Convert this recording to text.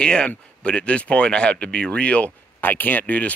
can, but at this point I have to be real. I can't do this.